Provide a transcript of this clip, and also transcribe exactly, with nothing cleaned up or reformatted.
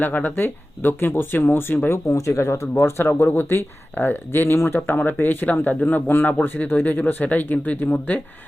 এলাকাটাতে দক্ষিণ পশ্চিম মৌসুমী বায়ু পৌঁছে গেছে। অর্থাৎ বর্ষার অগ্রগতি, যে নিম্নচাপটা আমরা পেয়েছিলাম যার জন্য বন্যা পরিস্থিতি তৈরি হয়েছিল, সেটাই কিন্তু ইতিমধ্যে।